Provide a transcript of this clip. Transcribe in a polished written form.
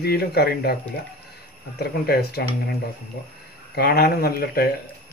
രീതിയിലും കറി ഉണ്ടാക്കില്ല, അത്രക്കും ടേസ്റ്റാണ് ഇങ്ങനെ ഉണ്ടാക്കുമ്പോൾ. കാണാനും നല്ല.